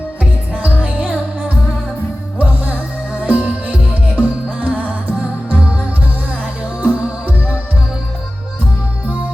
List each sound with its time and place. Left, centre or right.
0.2 s music: right
2.4 s music: right